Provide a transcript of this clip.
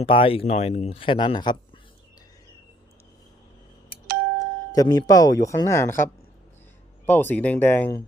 ปลายอีกหน่อยหนึ่งแค่นั้นนะครับ จะมีเป้าอยู่ข้างหน้านะครับ เป้าสีแดงๆ